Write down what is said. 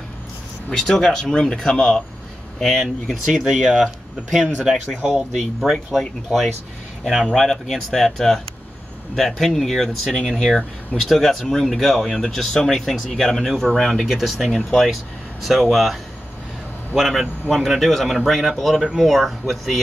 We still got some room to come up, and you can see the pins that actually hold the brake plate in place, and I'm right up against that pinion gear that's sitting in here. We still got some room to go. You know, there's just so many things that you got to maneuver around to get this thing in place. So what I'm gonna do is I'm gonna bring it up a little bit more with the